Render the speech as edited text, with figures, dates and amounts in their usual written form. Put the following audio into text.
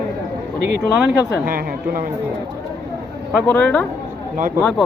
এটা কি টুর্নামেন্ট খেলছেন? হ্যাঁ, টুর্নামেন্ট খেলা। কয় পরের এটা? 9। 9 পর।